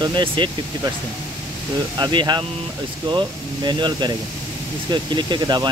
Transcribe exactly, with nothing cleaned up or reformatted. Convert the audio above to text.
में set fifty percent. तो अभी हम इसको मैनुअल करेंगे, इसको क्लिक करके दबाएं।